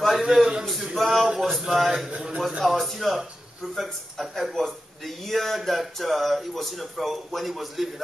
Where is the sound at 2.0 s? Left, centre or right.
Centre.